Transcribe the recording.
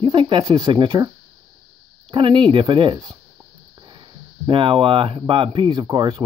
Do you think that's his signature? Kind of neat if it is. Now, Bob Pease, of course,